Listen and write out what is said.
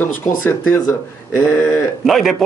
Estamos com certeza. Não, e depois.